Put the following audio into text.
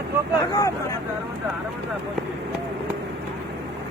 आरामात जा, आरामात जा.